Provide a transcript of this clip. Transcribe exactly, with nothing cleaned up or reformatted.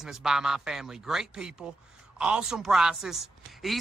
By my family. Great people, awesome prices. Easy.